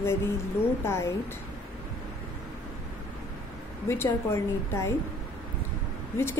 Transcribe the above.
Very low tide, which are called neap tide, which